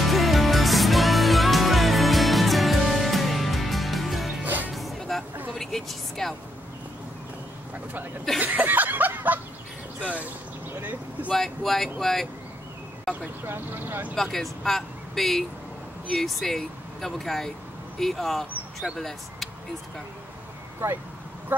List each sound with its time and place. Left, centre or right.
0.0 s music: centre
4.4 s music: right
4.7 s music: centre
5.5 s vehicle: centre
8.4 s chuckle: right
10.0 s a sound: right
10.8 s vehicle: right
11.3 s speech: centre
13.5 s speech: right
14.1 s speech: centre
20.8 s speech: right
21.5 s a sound: right